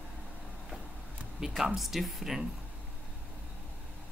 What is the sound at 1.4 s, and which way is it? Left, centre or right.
Speech, centre.